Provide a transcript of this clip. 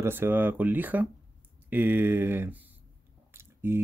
Ahora se va con lija. Y